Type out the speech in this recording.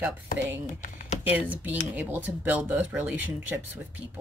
Up thing is being able to build those relationships with people.